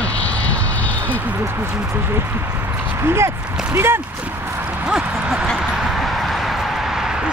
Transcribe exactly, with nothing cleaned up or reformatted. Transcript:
Minguette, Bidon.